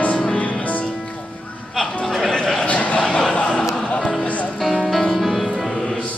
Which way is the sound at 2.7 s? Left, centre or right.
Left.